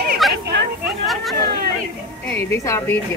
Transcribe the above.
Hey, this is our video.